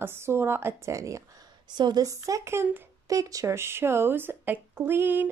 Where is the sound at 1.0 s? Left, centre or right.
Right.